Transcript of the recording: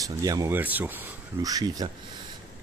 Andiamo verso l'uscita.